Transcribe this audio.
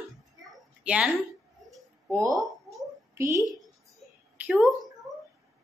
N O P Q.